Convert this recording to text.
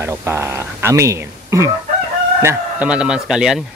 Barokah. Amin. Nah, teman-teman sekalian,